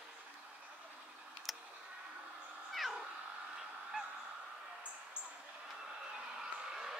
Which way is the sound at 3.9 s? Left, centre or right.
Centre.